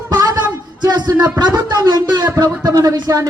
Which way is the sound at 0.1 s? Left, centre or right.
Right.